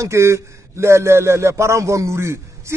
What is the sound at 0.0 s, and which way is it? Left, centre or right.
A man's voice, right.